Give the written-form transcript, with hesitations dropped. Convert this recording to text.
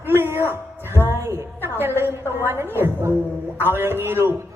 เมีย ใช่ จะลืมตัวนะเนี่ย โอ้โหเอาอย่างนี้ลูก